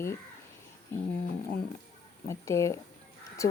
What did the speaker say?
മറ്റേ.